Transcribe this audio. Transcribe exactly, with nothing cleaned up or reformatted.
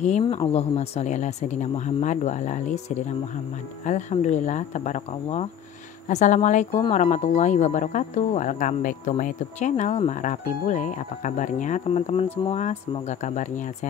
Allahumma sholli ala Sayyidina Muhammad wa ala ali Sayyidina Muhammad. Alhamdulillah, tabarakallah. Assalamualaikum warahmatullahi wabarakatuh. Welcome back to my YouTube channel Mak Rapi Bule. Apa kabarnya teman-teman semua? Semoga kabarnya sehat.